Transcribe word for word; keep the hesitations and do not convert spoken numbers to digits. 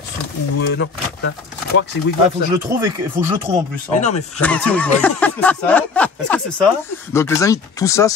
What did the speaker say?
Ou euh, non, ça, je crois que c'est Wigwag. Ah, faut que je le trouve et que... faut que je le trouve en plus. Mais non, mais j'ai noté Wigwag. Est-ce que c'est ça? Est-ce que c'est ça? Donc les amis, tout ça.